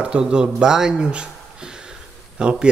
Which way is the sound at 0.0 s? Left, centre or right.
Centre.